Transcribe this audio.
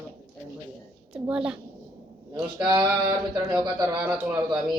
तर बोला. नमस्कार मित्रांनो, हो का तर रानातून आलो आम्ही.